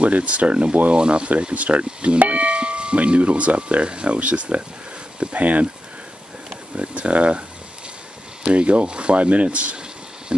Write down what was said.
But it's starting to boil enough that I can start doing my noodles up there. That was just the pan. But there you go, 5 minutes. And